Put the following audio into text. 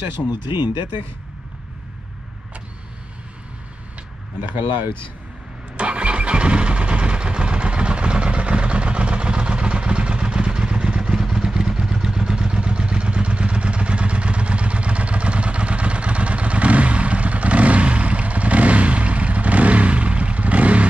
633. En dat geluid.